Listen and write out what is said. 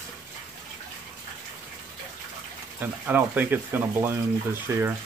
And I don't think it's going to bloom this year.